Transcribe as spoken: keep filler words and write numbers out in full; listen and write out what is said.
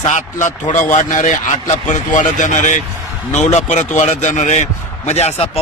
सातला थोडा वाढणार आहे, आठला परत वाढत जाणार आहे, नऊला परत वाढत जाणार आहे. म्हणजे असा.